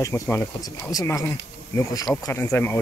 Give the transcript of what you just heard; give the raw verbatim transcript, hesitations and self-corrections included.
Ich muss mal eine kurze Pause machen. Mirko schraubt gerade an seinem Auto.